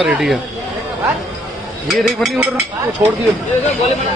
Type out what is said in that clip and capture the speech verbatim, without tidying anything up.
Ready है। ये देख बनी उधर वो छोड़ दिए।